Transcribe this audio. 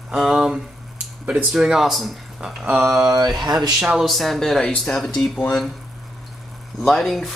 But it's doing awesome. I have a shallow sandbed. I used to have a deep one. Lighting.